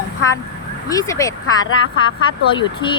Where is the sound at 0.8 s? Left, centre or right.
Centre.